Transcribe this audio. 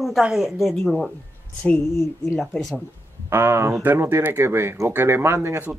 Voluntad de Dios, sí, y la persona. Ah, usted no tiene que ver. Lo que le manden es su